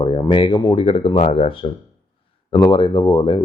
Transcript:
പറയുക, മേഘം മൂടിക്കിടക്കുന്ന ആകാശം എന്ന് പറയുന്ന പോലെ.